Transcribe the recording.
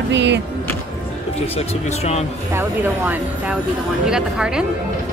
Be 56 would be strong. That would be the one. That would be the one. You got the card in?